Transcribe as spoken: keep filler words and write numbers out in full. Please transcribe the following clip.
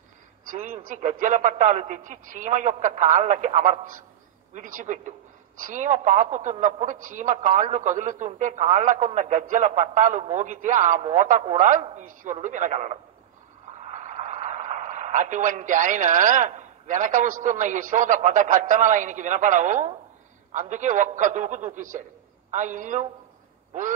చేయించి గజ్జల పట్టాలు తెచ్చి చీమ యొక్క కాళ్ళకి అమర్చు, విడిచిపెట్టు. చీమ పాకుతున్నప్పుడు చీమ కాళ్ళు కదులుతుంటే కాళ్లకున్న గజ్జల పట్టాలు మోగితే ఆ మోత కూడా ఈశ్వరుడు వినగలడు. అటువంటి ఆయన వెనక వస్తున్న యశోద పదఘట్టనలు ఆయనకి వినపడవు. అందుకే ఒక్క దూకు దూకేశాడు. ఆ ఇల్లు.